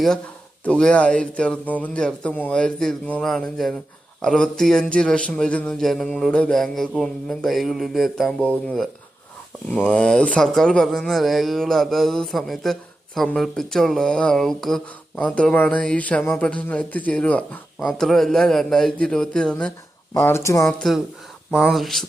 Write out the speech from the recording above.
തുക 1600-ഉം ചേർത്ത് 3200 ആണ്. 65 ലക്ഷം വരുന്ന ജനങ്ങളുടെ ബാങ്ക് അക്കൗണ്ടിലും കൈകളിലും എത്താൻ പോകുന്നത്. സർക്കാർ പറയുന്ന രേഖകൾ അതാത് സമയത്ത് സമർപ്പിച്ചുള്ള ആൾക്ക് മാത്രമാണ് ഈ ക്ഷേമ പെൻഷൻ എത്തിച്ചേരുക. മാത്രമല്ല, 2024 മാർച്ച്.